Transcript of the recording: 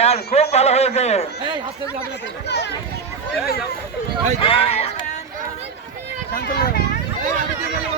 খুব ভালো হয়েছে।